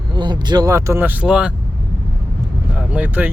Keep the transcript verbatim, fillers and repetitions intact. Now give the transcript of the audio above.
Ну, бджола то нашла, а ми то.